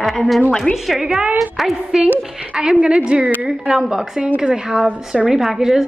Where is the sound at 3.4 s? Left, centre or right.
Centre.